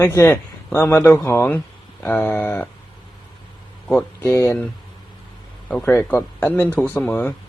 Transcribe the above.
โอเค เรามาดูของ กฎเกณฑ์ โอเค กฎแอดมินถูกเสมอ